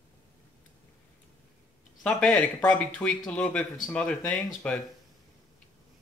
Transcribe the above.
It's not bad. It could probably be tweaked a little bit for some other things, but